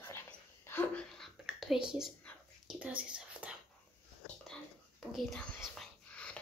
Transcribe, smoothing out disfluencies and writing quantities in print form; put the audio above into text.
Το έχεις να κοιτάζεις αυτά. Που κοιτάζεις.